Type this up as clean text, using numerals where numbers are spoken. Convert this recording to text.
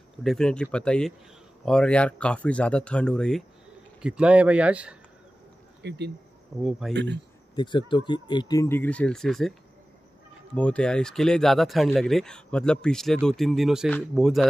तो डेफिनेटली पता ही है। और यार काफ़ी ज़्यादा ठंड हो रही है। कितना है भाई आज? 18। ओ भाई देख सकते हो कि 18 डिग्री सेल्सियस है, बहुत है यार। इसके लिए ज़्यादा ठंड लग रही है, मतलब पिछले 2-3 दिनों से बहुत ज़्यादा।